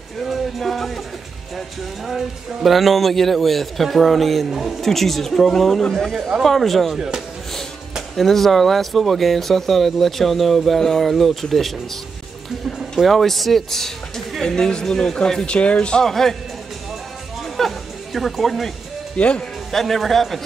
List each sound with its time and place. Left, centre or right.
0.2 s music: centre
2.0 s speech: centre
13.0 s speech: centre
15.4 s speech: left
16.0 s a man's voice: centre
17.6 s music: centre
19.1 s speech: left
19.7 s speech: centre